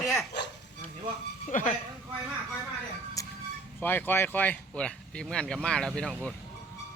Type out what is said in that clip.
เนี่ยเห็นบ่ ค่อยมาค่อยมาเนี่ย คอยคอยคอยพูดนะทีมงานกันมาแล้วพี่น้องพูด